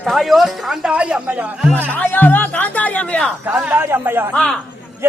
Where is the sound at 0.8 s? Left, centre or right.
Right.